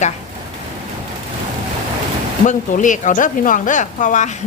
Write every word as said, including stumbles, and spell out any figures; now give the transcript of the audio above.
กะ เบิ่งตัวเลขเอาเด้อพี่น้องเด้อเพราะว่า